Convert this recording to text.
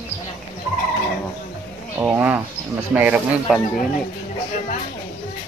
Wala talaga. Oo. Oo nga, mas mahirap ngayon, pandemic. Hindi ng trabaho.